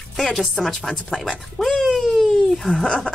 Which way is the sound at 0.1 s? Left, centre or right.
Centre.